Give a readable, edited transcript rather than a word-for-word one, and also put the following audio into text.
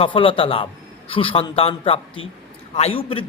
সফলতা লাভ, সুসন্তান প্রাপ্তি, আয়ু বৃদ্ধি।